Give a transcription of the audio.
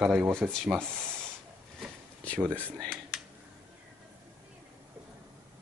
から溶接します。一応ですね。